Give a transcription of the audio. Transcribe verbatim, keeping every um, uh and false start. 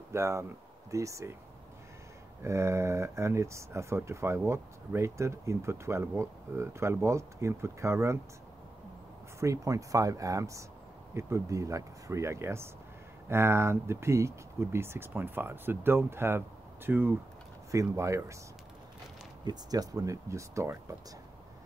Than D C. Uh, and it's a thirty-five watt rated, input twelve volt, uh, twelve volt, input current three point five amps. It would be like three, I guess. And the peak would be six point five. So don't have two thin wires. It's just when it, you start, but.